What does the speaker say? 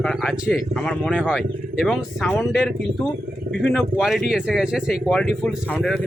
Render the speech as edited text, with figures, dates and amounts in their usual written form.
আছে আমার মনে হয়। এবং সাউন্ডের কিন্তু বিভিন্ন কোয়ালিটি এসে গেছে, সেই কোয়ালিটিফুল সাউন্ডের।